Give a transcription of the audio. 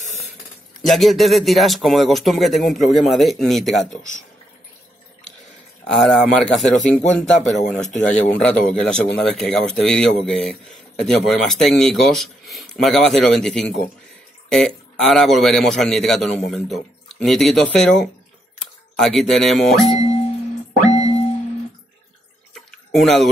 Y aquí el test de tiras, como de costumbre, tengo un problema de nitratos. Ahora marca 0,50, pero bueno, esto ya llevo un rato porque es la segunda vez que grabo este vídeo porque he tenido problemas técnicos. Marcaba 0,25. Ahora volveremos al nitrato en un momento. Nitrito 0. Aquí tenemos una